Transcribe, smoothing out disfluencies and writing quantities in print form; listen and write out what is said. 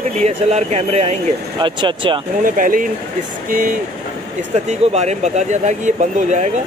DSLR कैमरे आएंगे। अच्छा। उन्होंने पहले ही इसकी स्थिति के बारे में बता दिया था कि ये बंद हो जाएगा।